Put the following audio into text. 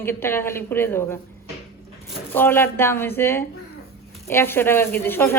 ব্যাংকের টাকা খালি পুড়ে যাবো। করলার দাম হয়েছে 100 টাকা কেজি। শসা।